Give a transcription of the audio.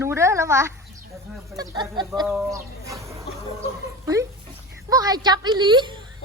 หนูเด้อแล้ววะ เฮ้ย บ่ให้จับอีหลี